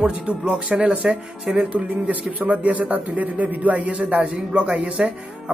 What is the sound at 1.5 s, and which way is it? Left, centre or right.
A man's voice, right.